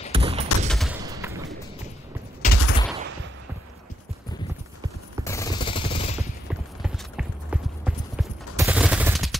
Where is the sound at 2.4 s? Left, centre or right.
Left.